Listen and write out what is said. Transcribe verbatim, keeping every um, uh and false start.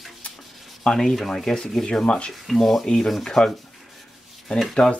uneven, I guess. It gives you a much more even coat, and it does.